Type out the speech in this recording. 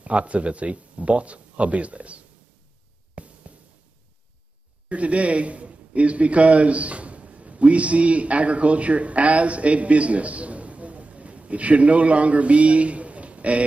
Activity, but a business. Today is because we see agriculture as a business. It should no longer be a